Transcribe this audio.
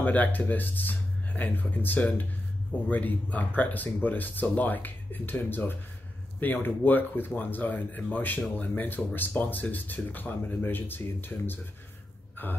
Activists and for concerned already practicing Buddhists alike, in terms of being able to work with one's own emotional and mental responses to the climate emergency in terms of